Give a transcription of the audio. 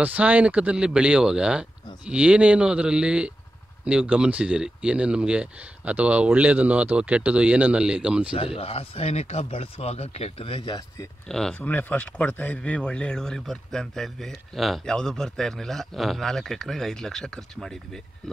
ರಾಸಾಯನಿಕದಲ್ಲಿ ಬೆಳೆಯುವಾಗ ಏನೇನು ಅದರಲ್ಲಿ ನೀವು ಗಮನಿಸಿದ್ದೀರಿ? ಏನೇನು ನಮಗೆ ಅಥವಾ ಒಳ್ಳೆಯದನ್ನು ಅಥವಾ ಕೆಟ್ಟದು ಏನನ್ನಲ್ಲಿ ಗಮನಿಸಿದ್ದೀರಿ? ರಾಸಾಯನಿಕ ಬಳಸುವಾಗ ಕೆಟ್ಟದೇ ಜಾಸ್ತಿ. ಸುಮ್ಮನೆ ಫಸ್ಟ್ ಕೊಡ್ತಾ ಇದ್ವಿ, ಒಳ್ಳೆ ಇಳುವರಿ ಬರ್ತದೆ ಅಂತ ಇದ್ವಿ, ಯಾವುದು ಬರ್ತಾ ಇರ್ಲಿಲ್ಲ. 4 ಎಕರೆಗೆ 5 ಲಕ್ಷ ಖರ್ಚು ಮಾಡಿದ್ವಿ.